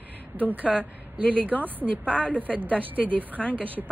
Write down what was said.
Donc, l'élégance n'est pas le fait d'acheter des fringues, je sais pas.